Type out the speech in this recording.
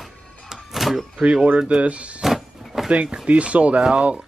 Pre-ordered this. I think these sold out.